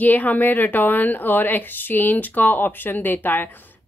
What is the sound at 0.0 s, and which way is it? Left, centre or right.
A woman's voice, left.